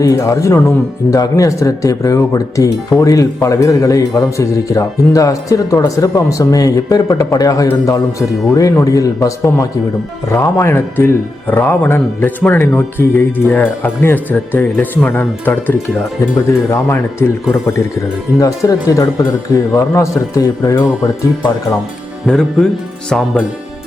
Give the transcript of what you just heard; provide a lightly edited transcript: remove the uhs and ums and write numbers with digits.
அர்ஜுனனும் இந்த அக்னி அஸ்திரத்தை பிரயோகப்படுத்தி போரில் பல வீரர்களை வதம் செய்திருக்கிறார். இந்த அஸ்திரத்தோட சிறப்பு அம்சமே எப்பேற்பட்ட படையாக இருந்தாலும் சரி ஒரே நொடியில் பஸ்பமாக்கிவிடும். ராமாயணத்தில் ராவணன் லட்சுமணனை நோக்கி எய்திய அக்னி அஸ்திரத்தை லட்சுமணன் தடுத்திருக்கிறார் என்பது ராமாயணத்தில் கூறப்பட்டிருக்கிறது. இந்த அஸ்திரத்தை தடுப்பதற்கு வருணாஸ்திரத்தை பிரயோகப்படுத்தி பார்க்கலாம். நெருப்பு, சாம்பல்.